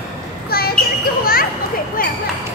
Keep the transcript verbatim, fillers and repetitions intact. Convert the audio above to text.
¿Todavía tienes que jugar? Ok, juega, juega.